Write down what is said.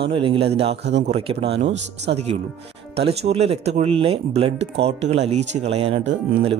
അല്ലെങ്കിൽ അതിൻ്റെ ആഘാതം കുറയ്ക്കപ്പെടാനോ സാധിക്കുകയുള്ളൂ. തലച്ചോറിലെ രക്തക്കുഴലിലെ ബ്ലഡ് കോട്ടുകൾ അലിയിച്ച് കളയാനായിട്ട് നിലവിൽ.